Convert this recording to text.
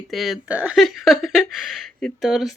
ಐತೆ ಅಂತ ತೋರಿಸ್.